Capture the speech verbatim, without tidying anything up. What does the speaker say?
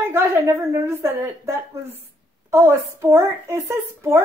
My gosh, I never noticed that it that was, oh, a sport. It says sport.